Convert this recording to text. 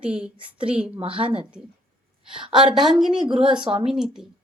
ती स्त्री महानती, अर्धांगिनी गृहस्वामिनी ती.